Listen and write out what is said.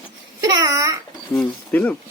తిను.